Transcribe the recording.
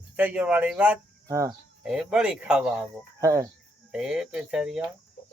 સૈયો વાળી વાત. હા. એ બળી ખાવા આવો. હે. એ પેસરિયા.